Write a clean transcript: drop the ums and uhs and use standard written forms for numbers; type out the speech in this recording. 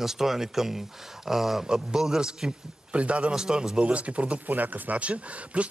Настроени към български придадена стойност, български продукт по някакъв начин. Плюс